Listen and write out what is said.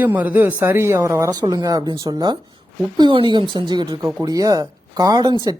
மருது சரி அவரை வர சொல்லுங்க அப்படின்னு சொல்ல, உப்பு வணிகம் செஞ்சுக்கிட்டு இருக்கக்கூடிய காடன்.